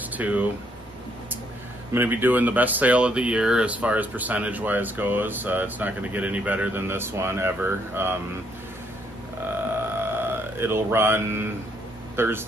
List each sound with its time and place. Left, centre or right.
0.1 s speech: centre
2.0 s speech: centre
9.9 s mantra: centre
12.2 s speech: centre